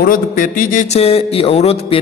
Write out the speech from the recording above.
અવરોધ પેટી જે છે એ અવરોધ.